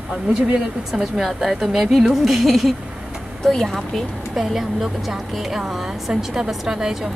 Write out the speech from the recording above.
और मुझे भी अगर कुछ समझ में आता है तो मैं भी लूँगी। तो यहाँ पे पहले हम लोग जाके संचिता वस्त्रालय जो।